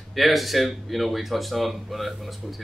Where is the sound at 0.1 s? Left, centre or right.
Centre.